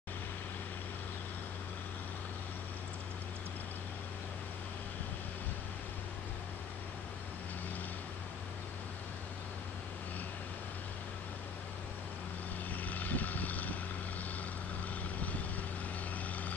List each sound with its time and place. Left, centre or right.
12.8 s vehicle: left